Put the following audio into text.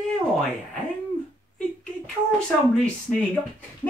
There I am. Of course I'm listening.